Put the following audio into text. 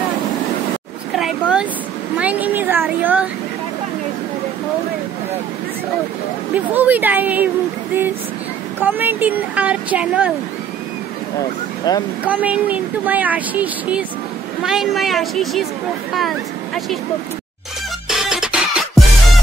Subscribers, my name is Arya. So before we dive into this, comment in our channel. Yes, and comment into my Ashish's, mine, my Ashish's profiles. Ashish Popi.